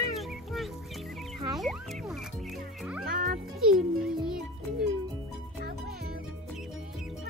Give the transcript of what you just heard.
Hi.